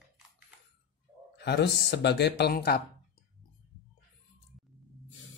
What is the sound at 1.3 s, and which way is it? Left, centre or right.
Speech, left.